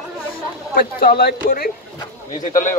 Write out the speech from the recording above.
Paitsi saa leikkurin. Niin siitä oli.